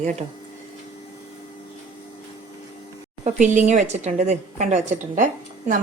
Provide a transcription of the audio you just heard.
കേട്ടോ. അപ്പോൾ ഫില്ലിങ് വെച്ചിട്ടുണ്ട്, ഇത് കണ്ടു വെച്ചിട്ടുണ്ട്.